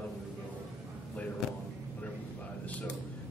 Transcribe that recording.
We will later on whenever we buy this. So.